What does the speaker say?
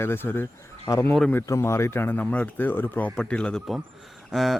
ഏകദേശം ഒരു 600 മീറ്റർ മാറിയിട്ടാണ് നമ്മുടെ അടുത്ത് ഒരു പ്രോപ്പർട്ടി ഉള്ളത്. ഇപ്പം.